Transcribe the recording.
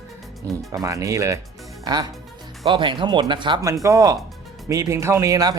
นี่ประมาณนี้เลยอ่ะก็แผงทั้งหมดนะครับ มันก็มีเพียงเท่านี้นะ